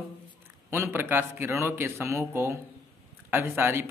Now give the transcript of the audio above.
उन प्रकाश किरणों के समूह को अभिसारी।